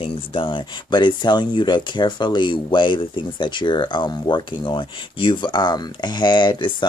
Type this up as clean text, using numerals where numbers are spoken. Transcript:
Things done, but it's telling you to carefully weigh the things that you're working on. You've had